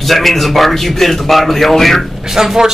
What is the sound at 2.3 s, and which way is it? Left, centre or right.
Speech, centre.